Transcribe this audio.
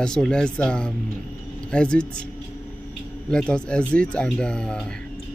So let's exit. Let us exit and.